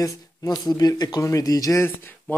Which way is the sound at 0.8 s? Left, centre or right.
Left.